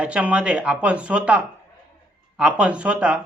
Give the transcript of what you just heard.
याच्यामध्ये आपण स्वतः.